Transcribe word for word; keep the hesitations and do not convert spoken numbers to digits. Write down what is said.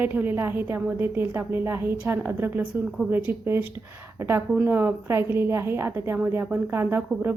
ठेवलेला आहे, त्यामध्ये तेल तापलेलं आहे. छान अद्रक लसूण खोबऱ्याची पेस्ट टाकून फ्राय केलेली आहे. आता त्यामध्ये आपण कांदा खोबरं.